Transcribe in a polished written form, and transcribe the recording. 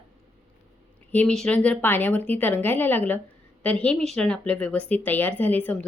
हे मिश्रण जर पाण्यावरती तरंगायला लागलं तर हे मिश्रण आपलं व्यवस्थित तयार झाले समजून.